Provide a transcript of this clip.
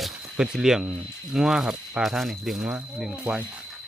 เพิ่นสิเลี้ยงงัวครับป่าทางนี้เลี้ยงงัวเลี้ยงควาย